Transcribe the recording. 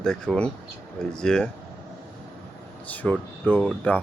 দেখুন, ওই যে ছোট্ট।